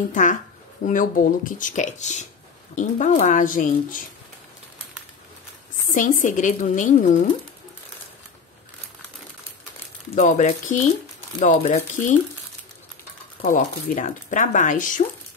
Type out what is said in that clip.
Tá o meu bolo Kit Kat. Embalar, gente. Sem segredo nenhum. Dobra aqui, dobra aqui. Coloco virado pra baixo.